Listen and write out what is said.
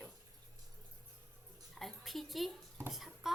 RPG? 샷건?